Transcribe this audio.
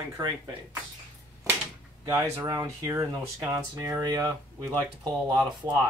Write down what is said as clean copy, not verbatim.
Crankbaits. Guys around here in the Wisconsin area, we like to pull a lot of flies.